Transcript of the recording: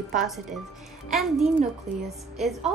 Positive, and the nucleus is